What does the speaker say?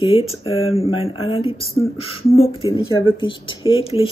Geht. Meinen allerliebsten Schmuck, den ich ja wirklich täglich